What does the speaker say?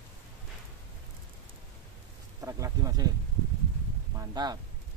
Strike lagi Mas. Mantap.